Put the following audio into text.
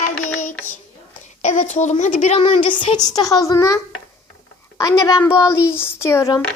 Geldik. Evet oğlum, hadi bir an önce seç de halını. Anne, ben bu halıyı istiyorum.